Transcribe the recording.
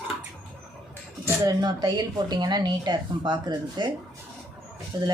இப்போ இதில் இன்னொரு தையல் போட்டிங்கன்னா நீட்டாக இருக்கும் பார்க்குறதுக்கு. இதில்.